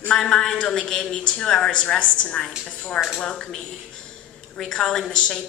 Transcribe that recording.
My mind only gave me 2 hours rest tonight before it woke me, recalling the shape.